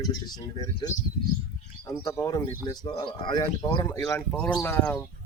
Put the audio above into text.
వచ్చేసింది డైరెక్ట్. అంత పవర్ ఉంది ఈ ప్లేస్లో. ఇలాంటి పవర్ ఉన్న.